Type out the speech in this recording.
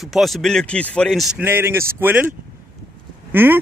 Possibilities for ensnaring a squirrel?